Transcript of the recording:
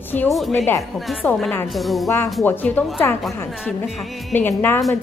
คิ้วในแบบของพี่โซมานานจะรู้ว่าหัวคิ้วต้องจางกว่าหางคิ้วนะคะ ไม่งั้นหน้ามัน